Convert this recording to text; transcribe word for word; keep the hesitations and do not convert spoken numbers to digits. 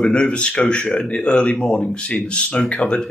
Nova Scotia in the early morning, seeing the snow-covered